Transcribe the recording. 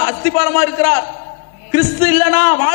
அஸ்திபாரமா இருக்கிறார். கிறிஸ்து இல்லனா.